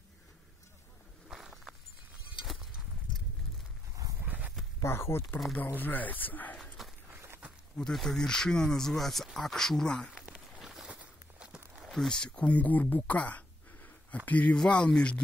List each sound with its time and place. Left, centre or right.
1.3 s walk: centre
2.4 s a sound: centre
4.3 s a sound: right
4.8 s speech: left
5.8 s speech: left
6.5 s dog: centre
7.2 s a sound: right
7.7 s speech: centre
10.1 s a sound: centre
10.6 s walk: centre
11.0 s walk: centre
11.8 s speech: centre